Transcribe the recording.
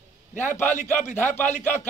न्यायपालिका, विधायपालिका।